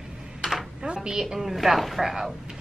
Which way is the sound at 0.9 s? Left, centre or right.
Centre.